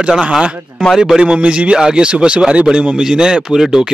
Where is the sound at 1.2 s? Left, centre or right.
Centre.